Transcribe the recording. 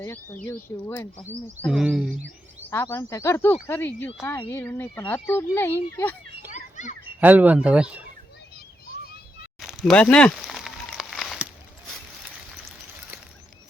એક તો જેવું તેવું હોય ને પછી મેં આપણે એમ થાય અડધું ખરી ગયું, કાંઈ વીરું નહીં, પણ હતું જ નહીં એમ કે. હાલ બંધ હવે, બસ ને.